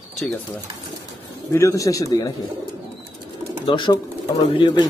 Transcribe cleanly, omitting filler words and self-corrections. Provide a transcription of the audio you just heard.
ঠিক আছে ভাই, ভিডিও তো শেষের দিকে নাকি? দর্শক, আমরা ভিডিও বেশ।